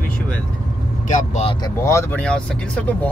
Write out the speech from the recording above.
Wish you wealth. क्या बात है, बहुत बढ़िया। और शकील सर तो बहुत।